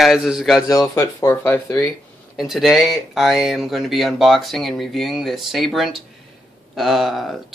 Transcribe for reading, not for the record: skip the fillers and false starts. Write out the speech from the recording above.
Guys, this is Godzilla Foot 453, and today I am going to be unboxing and reviewing the Sabrent